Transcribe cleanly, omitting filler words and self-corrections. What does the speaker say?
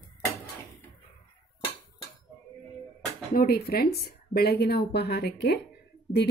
ನೋಡಿ ಫ್ರೆಂಡ್ಸ್, ಬೆಳಗಿನ ಉಪಹಾರಕ್ಕೆ.